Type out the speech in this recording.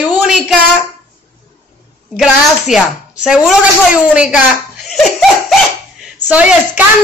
Única. Gracias. Seguro que soy única. Soy escándalo.